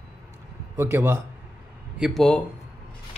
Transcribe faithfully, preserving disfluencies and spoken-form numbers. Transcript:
ஓகேவா? இப்போது.